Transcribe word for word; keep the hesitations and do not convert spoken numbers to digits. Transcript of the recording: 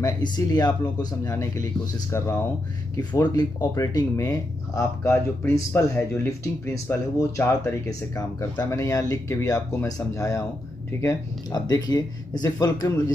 मैं इसीलिए आप लोगों को समझाने के लिए कोशिश कर रहा हूँ कि फोर्कलिफ्ट ऑपरेटिंग में आपका जो प्रिंसिपल है, जो लिफ्टिंग प्रिंसिपल है, वो चार तरीके से काम करता है। मैंने यहाँ लिख के भी आपको मैं समझाया हूँ, ठीक है। आप देखिए, जैसे फुलक्रम।